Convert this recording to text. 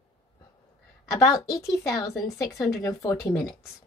About 80,640 minutes.